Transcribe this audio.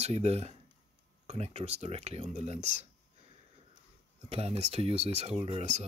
See the connectors directly on the lens. The plan is to use this holder as a